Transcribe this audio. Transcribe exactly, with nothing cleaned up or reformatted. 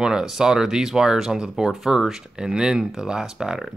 Want to solder these wires onto the board first, and then the last battery.